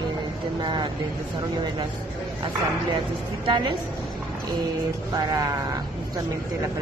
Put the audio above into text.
El tema del desarrollo de las asambleas distritales para justamente la